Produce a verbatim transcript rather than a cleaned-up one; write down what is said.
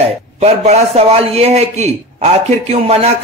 पर बड़ा सवाल ये है कि आखिर क्यों मना।